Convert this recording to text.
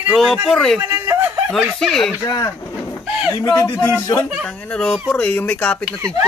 Ropor eh. Noisy eh. Siya. Limited edition. Tangina, Ropor eh. Yung may kapit na tigpo.